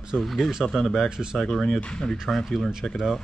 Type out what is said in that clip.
So get yourself down to Baxter Cycle or any other Triumph dealer and check it out.